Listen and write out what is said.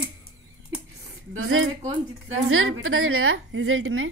दोनों में कौन जीतता है? रिजल्ट पता चलेगा रिजल्ट में।